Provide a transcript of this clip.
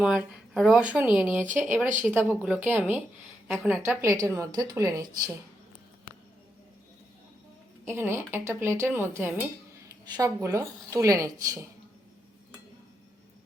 আমার রসও নিয়ে নিয়েছে। এবারে সীতাভোগগুলোকে আমি এখন একটা প্লেটের মধ্যে তুলে নিচ্ছি। এখানে একটা প্লেটের মধ্যে আমি সবগুলো তুলে নিচ্ছি।